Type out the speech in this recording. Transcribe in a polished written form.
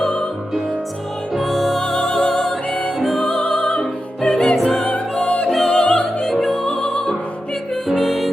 절망의 날 그대 참고 견디며 기쁨의.